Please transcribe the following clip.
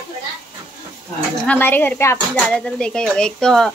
हमारे घर पे आपने ज्यादातर देखा ही होगा, एक तो।